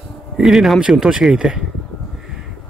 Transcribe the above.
1인에 한 번씩은 도착해야 돼.